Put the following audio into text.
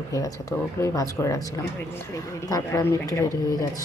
শুকিয়ে গেছে, তো ওগুলোই ভাঁজ করে রাখছিলাম। তারপরে আমি একটু রেডি হয়ে যাচ্ছি।